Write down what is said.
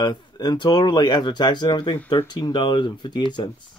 In total, like after tax and everything, $13.58.